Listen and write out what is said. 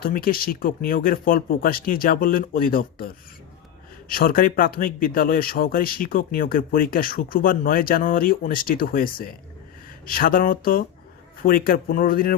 প্রাথমিকের শিক্ষক নিয়োগের ফল প্রকাশ নিয়ে যা বললেন অধিদপ্তর। সরকারি প্রাথমিক বিদ্যালয়ের সহকারী শিক্ষক নিয়োগের পরীক্ষা শুক্রবার ৯ জানুয়ারি অনুষ্ঠিত হয়েছে। সাধারণত পরীক্ষার ১৫ দিনের।